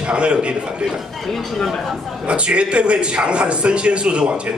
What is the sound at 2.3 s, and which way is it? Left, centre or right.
A man's voice, right.